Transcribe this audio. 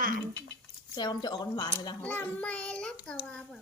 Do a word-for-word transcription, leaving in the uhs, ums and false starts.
แซวมันจะออกหวานๆเวลาห่อ ละไม่แล้วก็ว่า